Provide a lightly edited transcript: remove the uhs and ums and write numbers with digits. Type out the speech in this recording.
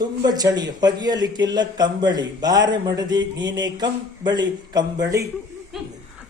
ತುಂಬ ಚಳಿ, ಹೊದಿಯಲಿಕ್ಕಿಲ್ಲ ಕಂಬಳಿ, ಬಾರೆ ಮಡದಿ ನೀನೇ ಕಂಬಳಿ ಕಂಬಳಿ.